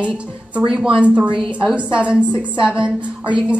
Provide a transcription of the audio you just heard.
313-0767, or you can